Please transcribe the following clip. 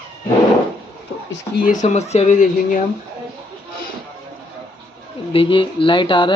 तो इसकी ये समस्या भी देखेंगे हम। देखिए लाइट आ रहा है।